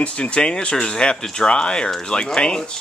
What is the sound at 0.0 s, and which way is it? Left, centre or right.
Speech, left.